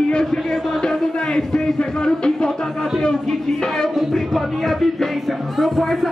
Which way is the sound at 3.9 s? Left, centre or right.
Centre.